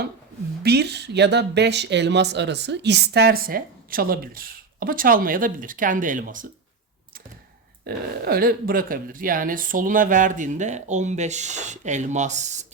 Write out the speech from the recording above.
1 ya da 5 elmas arası isterse çalabilir. Ama çalmaya da bilir. Kendi elması. Öyle bırakabilir. Yani soluna verdiğinde 15 elmas.